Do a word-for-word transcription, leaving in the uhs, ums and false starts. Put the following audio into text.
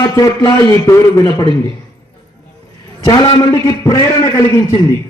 చోట్ల ఈ పేరు వినపడింది, చాలా మందికి ప్రేరణ కలిగించింది.